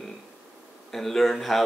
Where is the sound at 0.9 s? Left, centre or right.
Centre.